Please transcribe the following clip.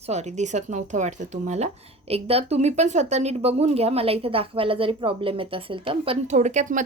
Sorry, दिसत नव्हतं वाटतं तुम्हाला. एकदा तुम्ही पण स्वतः नीट बघून घ्या, मला इथे दाखवायला जरी प्रॉब्लेम येत असेल तर, पण थोडक्यात.